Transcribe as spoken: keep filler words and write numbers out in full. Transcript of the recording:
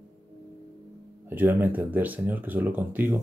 Ayúdame a entender, Señor, que solo contigo